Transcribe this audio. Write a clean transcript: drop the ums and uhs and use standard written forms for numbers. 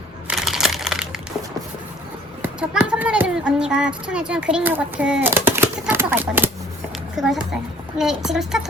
저 빵 선물해준 언니가 추천해준 그릭 요거트 스타터가 있거든요. 그걸 샀어요. 근데 지금 스타터.